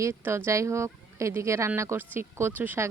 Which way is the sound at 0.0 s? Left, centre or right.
Right.